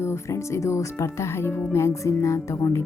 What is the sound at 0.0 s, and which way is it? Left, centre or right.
Speech, left.